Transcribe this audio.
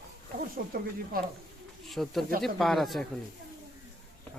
এখন 70 কেজি পার। 70 কেজি পার আছে এখনই।